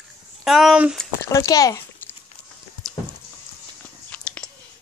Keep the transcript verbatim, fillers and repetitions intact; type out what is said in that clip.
Um, okay.